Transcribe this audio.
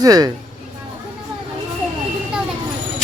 টিভিটাও দেখা।